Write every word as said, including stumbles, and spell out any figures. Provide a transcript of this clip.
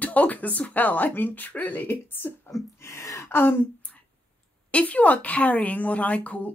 dog as well. I mean, truly, it's, um, um, if you are carrying what I call